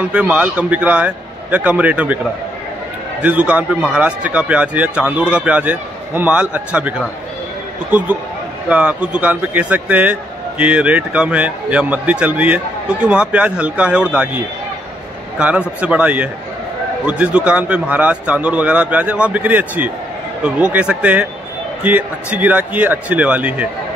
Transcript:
पे माल कम बिक रहा है या कम रेट में बिक रहा है। जिस दुकान पे महाराष्ट्र का प्याज है या चांदोड़ का प्याज है वो माल अच्छा बिक रहा है। तो कुछ दुकान पे कह सकते हैं कि रेट कम है या मंदी चल रही है, क्योंकि वहाँ प्याज हल्का है और दागी है। कारण सबसे बड़ा यह है। और जिस दुकान पे महाराष्ट्र, चांदोड़ वगैरह प्याज है वहाँ बिक्री अच्छी है, तो वो कह सकते हैं कि अच्छी गिराकी है, अच्छी लेवाली है।